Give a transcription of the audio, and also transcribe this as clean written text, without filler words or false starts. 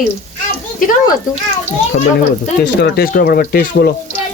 તે કયું હતું? ખબર નહીં હતું. ટેસ્ટ કરો, ટેસ્ટ કરો, બરાબર ટેસ્ટ બોલો.